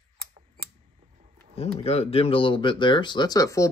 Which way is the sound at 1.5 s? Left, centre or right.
Left.